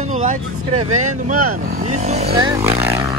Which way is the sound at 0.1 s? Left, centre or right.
Right.